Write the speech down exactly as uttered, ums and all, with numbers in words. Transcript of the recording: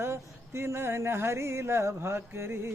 तिनं न्याहारीला भाकरी.